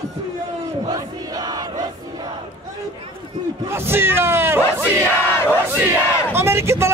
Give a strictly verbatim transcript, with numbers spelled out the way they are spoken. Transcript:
होसियार होसियार। अमेरिकी।